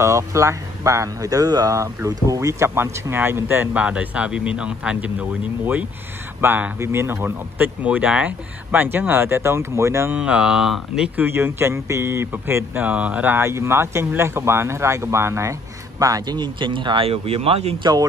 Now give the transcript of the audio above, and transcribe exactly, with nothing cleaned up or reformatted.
Flash បានហើយទៅ Bluetooth វាចាប់បានឆ្ងាយមែនទែនបាទដោយសារវាមានអង់តែនជំនួយនេះមួយបាទវាមានរន្ធអុបទិកមួយដែរបាទអញ្ចឹងតកតងជាមួយនឹងនេះគឺយើងចេញពីប្រភេទ right មកចេញ left ក៏បាន right ក៏បានដែរបាទអញ្ចឹងយើងចេញ right វាមកយើងចូល។